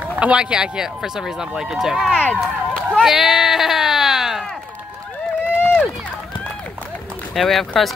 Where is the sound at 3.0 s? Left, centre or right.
Centre.